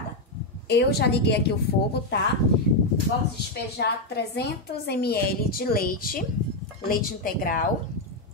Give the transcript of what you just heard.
Eu já liguei aqui o fogo, tá? Vamos despejar 300 ml de leite, leite integral.